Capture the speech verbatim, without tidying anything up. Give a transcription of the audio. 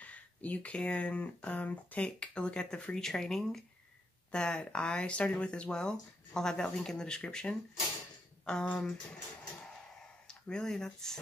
You can um, take a look at the free training that I started with as well. I'll have that link in the description. Um, really, that's